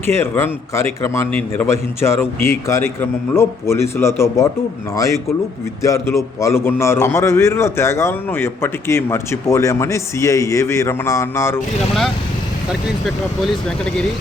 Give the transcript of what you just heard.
K run కార్యక్రమాన్ని నిర్వహించారు. ఈ కార్యక్రమంలో పోలీసులతో పాటు నాయకులు, విద్యార్థులు పాల్గొన్నారు. అమరవీరుల త్యాగాలను ఎప్పటికీ మర్చిపోలేమని సిఐ ఏవి రమణ అన్నారు. Ramana, circle inspector of police, Venkatagiri.